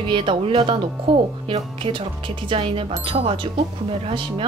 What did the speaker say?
위에다 올려다 놓고 이렇게 저렇게 디자인을 맞춰가지고 구매를 하시면.